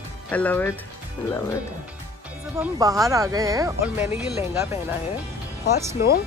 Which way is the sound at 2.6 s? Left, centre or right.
Centre.